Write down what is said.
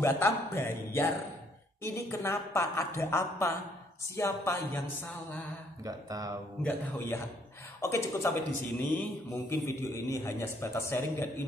Batam bayar. Ini kenapa? Ada apa? Siapa yang salah? Nggak tahu. Nggak tahu ya. Oke, cukup sampai di sini. Mungkin video ini hanya sebatas sharing dan